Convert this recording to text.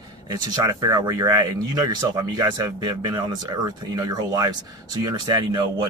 And to try to figure out where you're at. And you know yourself, I mean, you guys have been on this earth, you know, your whole lives. So you understand, you know, what